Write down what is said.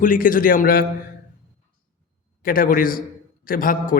গুলিকে যদি আমরা ক্যাটাগরিতে ভাগ করি।